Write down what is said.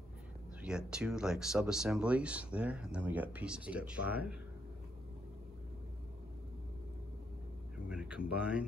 So we got two like sub-assemblies there, and then we got piece H. Step 5. And we're going to combine.